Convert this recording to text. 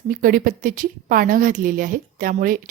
मी कढीपत्त्याची पानं घातलेली आहेत, त्यामुळे.